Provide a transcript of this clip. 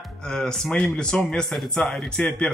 С моим лицом вместо лица Алексея.